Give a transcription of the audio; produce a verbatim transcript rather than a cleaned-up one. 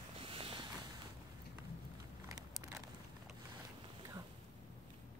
Come.